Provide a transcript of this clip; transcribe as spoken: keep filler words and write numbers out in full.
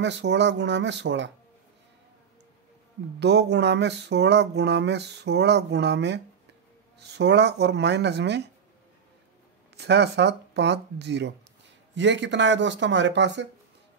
में सोलह गुणा में सोलह, दो गुणा में सोलह गुणा में सोलह गुणा में सोलह और माइनस में छः सात पाँच जीरो। ये कितना है दोस्तों हमारे पास?